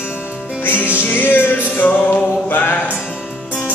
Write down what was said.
These years go by.